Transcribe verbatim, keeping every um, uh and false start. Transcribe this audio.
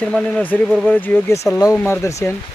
माने नर्सरीबरोबरच योग्य सल्ला व मार्गदर्शन.